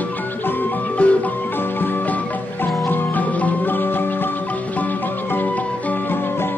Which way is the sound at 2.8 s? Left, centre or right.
Left.